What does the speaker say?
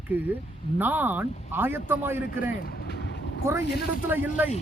நான் ஆயத்தமாயிருக்கிறேன். குறை என்னிடத்துல இல்லை.